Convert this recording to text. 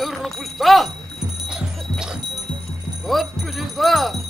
Ырӑ пуҫпа, вот кулиса.